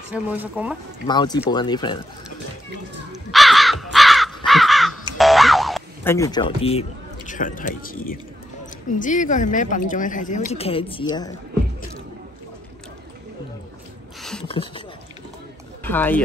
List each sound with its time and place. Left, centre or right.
0.1 s speech: centre
1.0 s speech: centre
3.1 s crow: centre
5.1 s boing: centre; by 8.2 s left
8.9 s a woman's voice: left
14.4 s a sound: centre
15.8 s speech: centre